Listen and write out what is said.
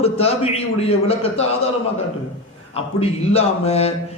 ஒரு தாபிஈயுடைய விளக்கத்தை ஆதாரமாக காட்டுங்க. அப்படி இல்லாம